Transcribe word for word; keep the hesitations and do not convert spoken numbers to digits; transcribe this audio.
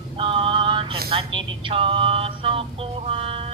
Ờ, chẳng là chỉ đi cho số cũ.